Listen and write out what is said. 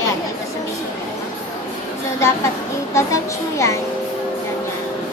Ayan, dito sa mismo. So, dapat i-touch mo yan. Ganyan.